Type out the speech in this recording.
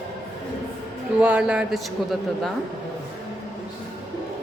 Duvarlar da çikolatadan.